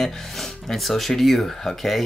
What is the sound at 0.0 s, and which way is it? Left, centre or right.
Speech, centre.